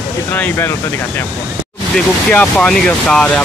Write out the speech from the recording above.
कितना ही बैन होता है दिखाते हैं आपको। देखो क्या पानी की रफ्तार है।